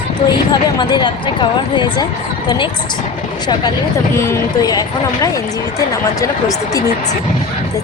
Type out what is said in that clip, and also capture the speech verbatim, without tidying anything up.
তো এইভাবে আমাদের রাতটা কভার হয়ে যায়। তো নেক্সট সকালে তো তো এখন আমরা এনজিপিতে নামার জন্য প্রস্তুতি নিচ্ছি। তো।